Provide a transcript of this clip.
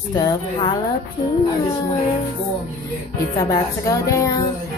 Stuffed jalapenos. It's about to go down.